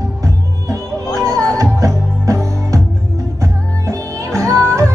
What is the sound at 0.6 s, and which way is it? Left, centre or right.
Music, right.